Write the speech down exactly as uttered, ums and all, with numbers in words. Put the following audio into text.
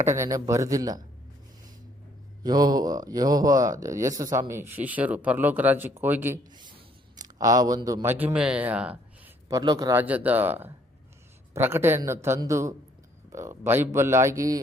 ಪ್ರಕಟಣೆಯನ್ನೇ ಬರೆದಿಲ್ಲ. ಯೆಹೋವ ಯೆಹೋವ ಯೇಸು ಸ್ವಾಮಿ ಶಿಷ್ಯರು ಪರಲೋಕ ರಾಜ್ಯಕ್ಕೆ ಹೋಗಿ ಆ ಒಂದು ಮಹಿಮೆಯ ಪರಲೋಕ ರಾಜ್ಯದ ಪ್ರಕಟಣೆಯನ್ನು ತಂದು ಬೈಬಲ್ ಆಗಿ.